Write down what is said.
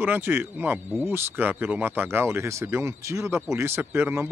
Durante uma busca pelo matagal, ele recebeu um tiro da polícia pernambucana.